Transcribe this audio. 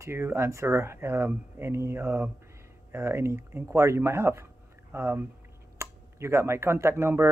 To answer any inquiry you might have. You got my contact number.